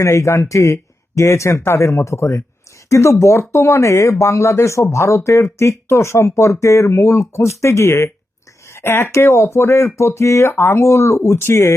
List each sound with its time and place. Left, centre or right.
0.0 s speech: left
8.7 s speech: left